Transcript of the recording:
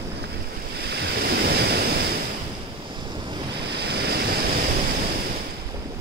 (no speech)